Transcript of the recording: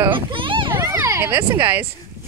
Hey, listen, guys.